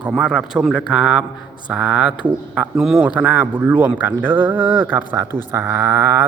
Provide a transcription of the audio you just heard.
เข้ามารับชมเด้อครับ สาธุอนุโมทนาบุญร่วมกันเด้อครับ สาธุสา